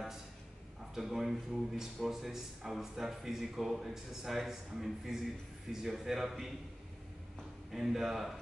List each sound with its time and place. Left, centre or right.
0.9 s a man's voice: centre
7.7 s a man's voice: centre